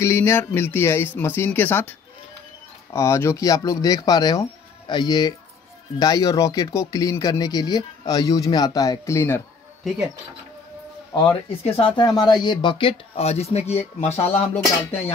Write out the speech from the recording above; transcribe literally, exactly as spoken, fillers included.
Cleaner मिलती है इस मशीन के साथ, जो कि आप लोग देख पा रहे हो। ये डाई और रॉकेट को क्लीन करने के लिए यूज में आता है क्लीनर, ठीक है। और इसके साथ है हमारा ये बकेट, जिसमें कि ये मसाला हम लोग डालते हैं।